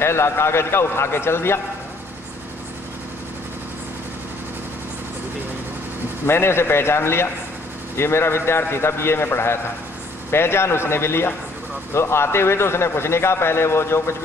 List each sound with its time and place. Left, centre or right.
0.0 s speech: left
6.2 s speech: left